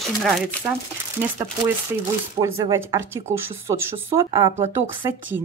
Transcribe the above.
Очень нравится вместо пояса его использовать. Артикул 600-600, платок сатин.